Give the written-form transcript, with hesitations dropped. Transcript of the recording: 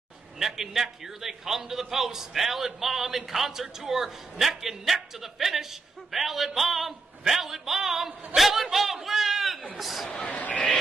Neck and neck, here they come to the post. Valid Mom in Concert Tour, neck and neck to the finish. Valid Mom, Valid Mom, Valid Mom wins!